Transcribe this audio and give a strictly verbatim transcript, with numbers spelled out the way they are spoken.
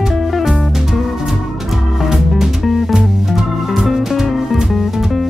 (no speech)